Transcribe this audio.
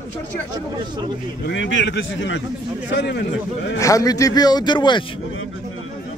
نبيع لك لسيتي معك. حميد يبيعوا درويش.